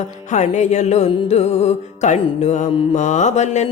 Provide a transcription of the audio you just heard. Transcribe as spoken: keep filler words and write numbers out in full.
ಹಣೆಯಲೊಂದು ಕಣ್ಣು ಅಮ್ಮ ಬಲ್ಲೆ.